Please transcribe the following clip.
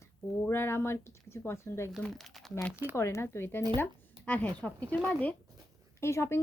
ওর আর আমার কিছু কিছু পছন্দ একদম ম্যাচই করে না, তো এটা নিলাম। আর হ্যাঁ, সব কিছুর মাঝে এই শপিং।